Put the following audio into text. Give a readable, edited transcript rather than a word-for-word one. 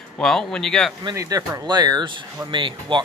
Well, when you got many different layers, let me walk